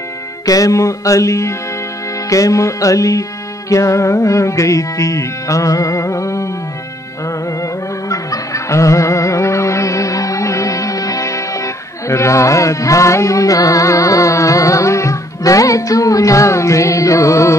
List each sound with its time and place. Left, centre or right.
0.5 s music: left
8.1 s music: left